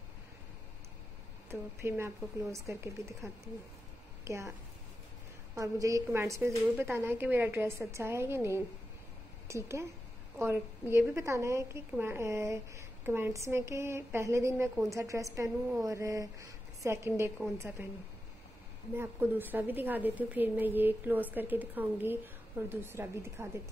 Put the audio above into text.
तो फिर मैं आपको क्लोज़ करके भी दिखाती हूँ क्या। और मुझे ये कमेंट्स में ज़रूर बताना है कि मेरा ड्रेस अच्छा है या नहीं, ठीक है। और ये भी बताना है कि कमेंट्स में कि पहले दिन मैं कौन सा ड्रेस पहनूँ और सेकंड डे कौन सा पहनूँ। मैं आपको दूसरा भी दिखा देती हूँ, फिर मैं ये क्लोज़ करके दिखाऊंगी और दूसरा भी दिखा देती हूँ।